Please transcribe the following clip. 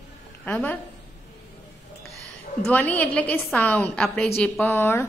બરાબર? ધ્વનિ એટલે કે સાઉન્ડ. આપણે જે પણ